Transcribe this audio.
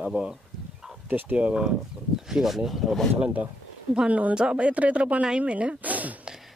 अब त्यस्तै अब के गर्ने अब भन्छ होला नि त। भन्नुहुन्छ अब यत्रो यत्रो बनायौँ होइन।